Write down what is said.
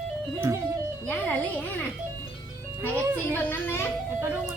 ยังน่ะลี่ให้น่ะ ให้ FC เบิ่งนำแน่ ให้ป้าลุง